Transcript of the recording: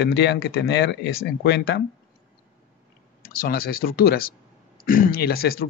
Tendrían que tener en cuenta son las estructuras. Y las estructuras.